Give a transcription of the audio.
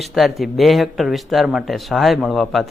વિસ્તારથી 2 હેક્ટર વિસ્તાર માટે સહાય મળવાપાત્ર.